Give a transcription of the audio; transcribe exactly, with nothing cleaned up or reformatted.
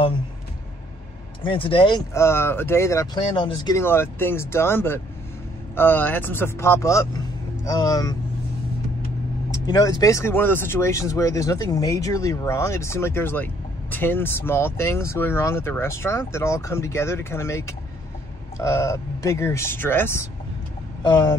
Um, man, today, uh, a day that I planned on just getting a lot of things done, but uh, I had some stuff pop up. Um, you know, it's basically one of those situations where there's nothing majorly wrong. It just seemed like there's like ten small things going wrong at the restaurant that all come together to kind of make uh, bigger stress. Um,